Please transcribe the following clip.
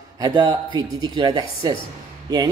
هذا فيه détecteur، هذا حساس. يعني.